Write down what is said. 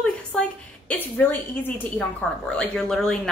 Because like, it's really easy to eat on carnivore. Like you're literally